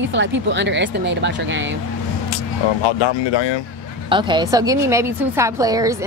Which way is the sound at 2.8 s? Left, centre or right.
Left.